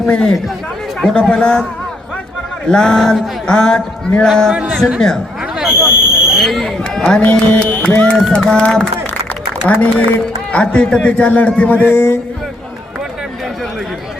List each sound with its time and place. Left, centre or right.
0.0 s a man's voice: centre
2.6 s a man's voice: centre
5.5 s a sound: centre
7.2 s mantra: left
8.1 s a man's voice: centre; by 12.2 s left